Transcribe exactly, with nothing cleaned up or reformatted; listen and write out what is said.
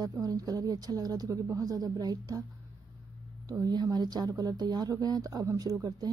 Orange colour ही अच्छा लग रहा था क्योंकि बहुत ज़्यादा ब्राइट था। तो ये हमारे चारों कलर तैयार हो गए हैं। तो अब हम शुरू करते हैं।